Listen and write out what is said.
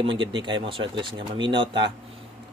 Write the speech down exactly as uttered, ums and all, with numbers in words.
Man gyud ni kay mga swertres nga maminaw ta.